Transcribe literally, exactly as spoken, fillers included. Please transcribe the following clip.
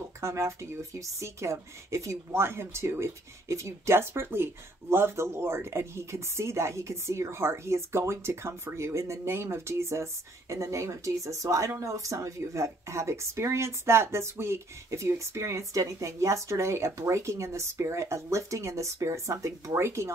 Come after you if you seek him, if you want him to, if if you desperately love the Lord, and he can see that, he can see your heart. He is going to come for you in the name of Jesus, in the name of Jesus. So I don't know if some of you have, have experienced that this week, if you experienced anything yesterday, a breaking in the spirit, a lifting in the spirit, something breaking